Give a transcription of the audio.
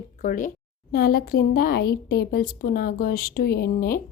ಇಟ್ಕೊಳ್ಳಿ. 4ರಿಂದ 5 table spoon ಆಗುವಷ್ಟು ಎಣ್ಣೆ.